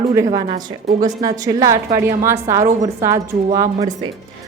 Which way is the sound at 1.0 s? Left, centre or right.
Centre.